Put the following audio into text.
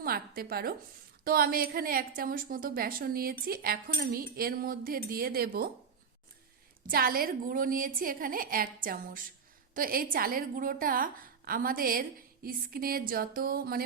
মাখতে পারো। তো আমি এখানে 1 চামচ মতো বেসন নিয়েছি। এখন আমি এর মধ্যে দিয়ে দেব চালের গুঁড়ো, নিয়েছি এখানে 1 চামচ। তো এই চালের গুঁড়োটা আমাদের স্কিনে যত